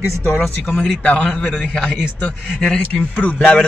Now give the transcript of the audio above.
Que si todos los chicos me gritaban, pero dije, ay, esto era que imprudente. La verdad.